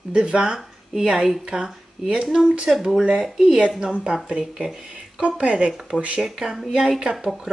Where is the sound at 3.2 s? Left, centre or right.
Centre.